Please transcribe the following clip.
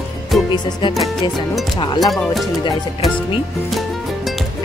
2 పీసెస్గా కట్ చేశాను. చాలా బాగా వచ్చింది guys, trust me.